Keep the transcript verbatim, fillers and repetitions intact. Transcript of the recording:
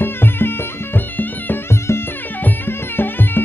(no speech)